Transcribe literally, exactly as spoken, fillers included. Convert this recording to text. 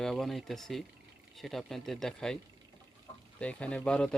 বানাইতেছি সেটা আপনাদের দেখাই। তো এখানে বারো।